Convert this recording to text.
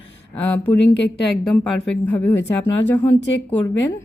Pudding কেকটা একদম পারফেক্টভাবে হয়েছে। আপনারা যখন চেক করবেন।